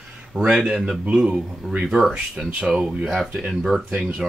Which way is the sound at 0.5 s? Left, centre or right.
Centre.